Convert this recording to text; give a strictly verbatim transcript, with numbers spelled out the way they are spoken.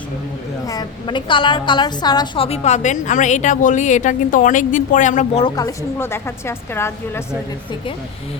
হ্যাঁ, মানে colour colour ছাড়া সবই পাবেন। আমরা এটা বলি, এটা কিন্তু অনেক দিন পরে আমরা বড় কালেকশনগুলো দেখাচ্ছি আজকে রাজ জুয়েলার্স থেকে।